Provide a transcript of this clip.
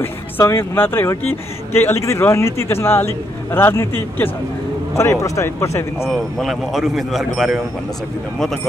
संयोग मात्रै हो कि केही अलिकति रणनीति, त्यसमा अलिक राजनीति के छ? थोरै प्रश्न प्रश्न। अब मलाई म अरू उम्मेदवारको बारेमा भन्न सक्दिनँ। म त।